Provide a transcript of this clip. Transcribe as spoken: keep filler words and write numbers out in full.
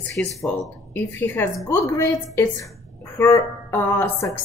His fault. If he has good grades, it's her uh, success.